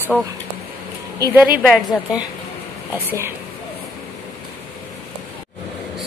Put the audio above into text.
सो इधर ही बैठ जाते हैं ऐसे।